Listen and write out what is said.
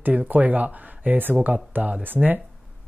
っていう声が、すごかったですね。